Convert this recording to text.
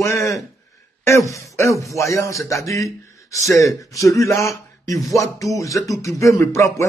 Un voyant, c'est-à-dire, c'est celui-là, il voit tout, il sait tout, qui veut me prendre pour un